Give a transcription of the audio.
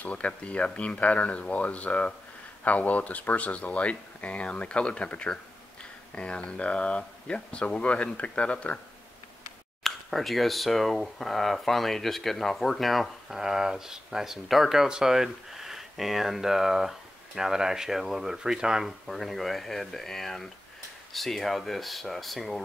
To look at the beam pattern as well as how well it disperses the light and the color temperature. And yeah, so we'll go ahead and pick that up there. Alright, you guys, so finally just getting off work now. It's nice and dark outside, and now that I actually have a little bit of free time, we're going to go ahead and see how this single